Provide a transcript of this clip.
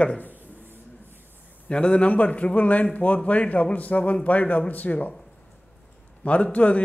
கிடைக்கும். எனது நம்பர் 9994577500. மருத்துவ.